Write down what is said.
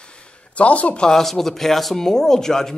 It's also possible to pass a moral judgment.